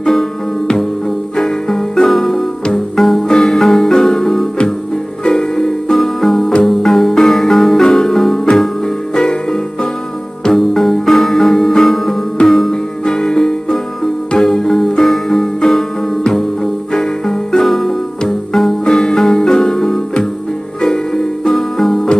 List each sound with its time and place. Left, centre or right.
0.0 s music: centre
1.3 s music: centre
3.3 s music: centre
10.5 s music: centre
13.0 s music: centre
16.9 s music: centre
18.9 s music: centre